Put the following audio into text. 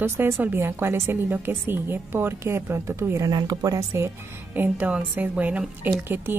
Ustedes olvidan cuál es el hilo que sigue porque de pronto tuvieron algo por hacer. Entonces, bueno, el que tiene